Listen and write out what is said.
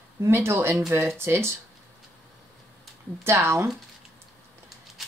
Middle inverted, down,